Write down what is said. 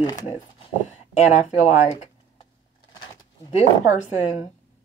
Business. And I feel like this person